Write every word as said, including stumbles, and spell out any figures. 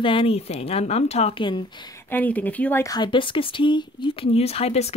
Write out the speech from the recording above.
Anything. I'm, I'm talking anything. If you like hibiscus tea, you can use hibiscus.